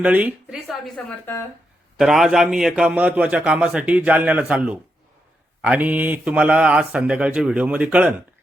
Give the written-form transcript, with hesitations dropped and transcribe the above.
मंडळी, श्री स्वामी समर्थ. तर आज आम्ही एका महत्वाच्या कामासाठी जालन्याला चाललो आणि तुम्हाला आज संध्याकाळच्या व्हिडिओमध्ये कळन.